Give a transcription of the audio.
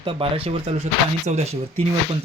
1200वर चालू शकतं आणि 1400वर, तिन्हीवर पण.